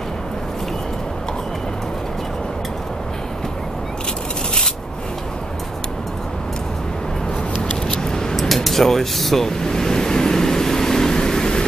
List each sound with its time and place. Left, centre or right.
7.9 s a sound: centre
8.4 s speech: centre
9.5 s vehicle: centre